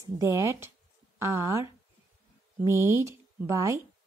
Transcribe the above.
That are made by.